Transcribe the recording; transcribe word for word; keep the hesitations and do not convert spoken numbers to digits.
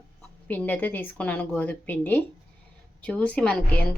పిండి అయితే తీసుకున్నాను, గోధుమ పిండి. చూసి మనకి ఎంత.